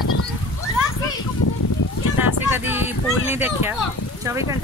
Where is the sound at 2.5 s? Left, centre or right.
Centre.